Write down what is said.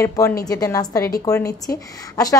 এরপর নিজেদের নাস্তা রেডি করে নিচ্ছি। আসলে।